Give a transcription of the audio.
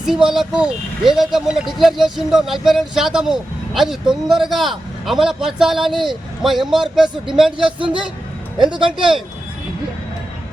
వాళ్ళకు ఏదైతే మొన్న డిక్లేర్ చేసిందో 42% అది తొందరగా అమలుపరచాలని మా ఎంఆర్పిఎస్ డిమాండ్ చేస్తుంది. ఎందుకంటే.